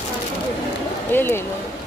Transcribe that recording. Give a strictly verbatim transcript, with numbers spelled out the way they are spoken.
ये ले लो।